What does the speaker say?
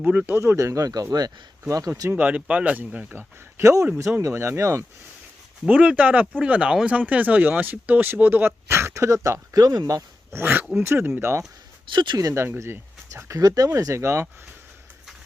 물을 또 줘야 되는 거니까. 왜? 그만큼 증발이 빨라진 거니까. 겨울이 무서운 게 뭐냐면 물을 따라 뿌리가 나온 상태에서 영하 10도, 15도가 탁 터졌다. 그러면 막 확 움츠러듭니다. 수축이 된다는 거지. 자, 그것 때문에 제가.